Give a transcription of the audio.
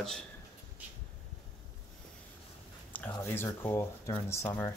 Oh, these are cool during the summer.